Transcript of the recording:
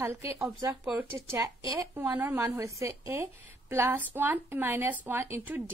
ভালকে অবজাৰ্ভ কৰোঁ, তেতিয়া এ ওৱানৰ মান হৈছে a plus one minus one into d।